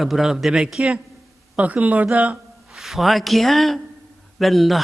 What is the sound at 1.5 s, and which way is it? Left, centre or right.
Speech, right.